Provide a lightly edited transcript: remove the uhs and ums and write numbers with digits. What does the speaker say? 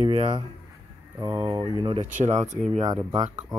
Area, or you know, the chill out area at the back.